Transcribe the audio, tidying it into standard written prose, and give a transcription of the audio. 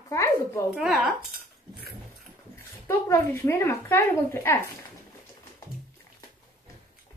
Kruidenboter. Ja. Stokbrood is minder, maar kruidenboter echt.